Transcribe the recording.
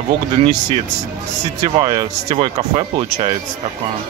Вогден Сет. Сетевое кафе получается такое.